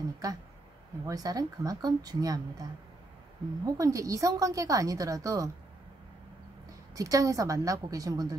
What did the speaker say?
그러니까 월살은 그만큼 중요합니다. 혹은 이제 이성관계가 아니더라도 직장에서 만나고 계신 분들.